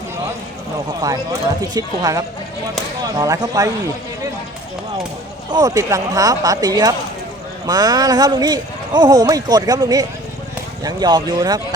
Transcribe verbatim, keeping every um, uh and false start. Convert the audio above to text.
โนเข้าไปมาที่ชิดภูผาครับ ต่อไหลเข้าไป โอ้ติดหลังเท้าป๋าตีครับ มาแล้วครับลูกนี้ โอ้โห ไม่กดครับลูกนี้ ยังหยอกอยู่นะครับ